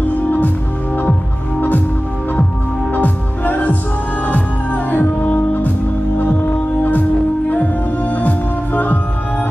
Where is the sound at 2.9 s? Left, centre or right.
Left.